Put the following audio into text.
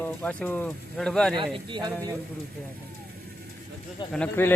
પાછું રડવા રહે, પૂરું થયા. તો નખવી.